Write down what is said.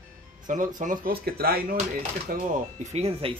Son los juegos que trae, ¿no? Este juego, y fíjense, ahí.